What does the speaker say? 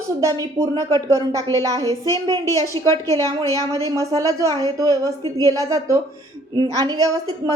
सुद्धा मी पूर्ण कट करून टाकलेला आहे. सेम भेंडी अशी कट केल्यामुळे यामध्ये मसाला जो आहे तो व्यवस्थित गेला जातो आणि व्यवस्थित.